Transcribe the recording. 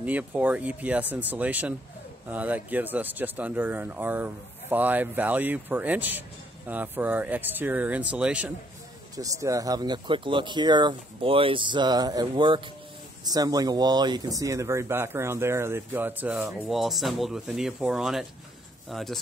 Neopor EPS insulation. That gives us just under an R5 value per inch for our exterior insulation. Just having a quick look here, boys at work assembling a wall. You can see in the very background there, they've got a wall assembled with a Neopor on it. Just